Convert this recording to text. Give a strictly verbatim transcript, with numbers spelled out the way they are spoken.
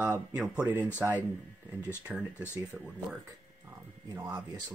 You know, put it inside and, and just turn it to see if it would work. Um, you know, obviously.